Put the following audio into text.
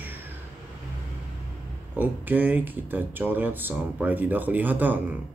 Oke, kita coret sampai tidak kelihatan.